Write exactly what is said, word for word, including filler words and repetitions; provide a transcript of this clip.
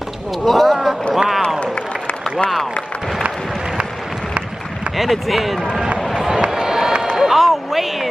Wow. Wow. And it's in. Oh, wait.